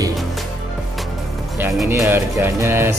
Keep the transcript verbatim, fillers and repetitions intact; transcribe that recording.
Yang ini harganya.